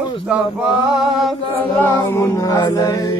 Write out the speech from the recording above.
مصطفیٰ سلام علیک۔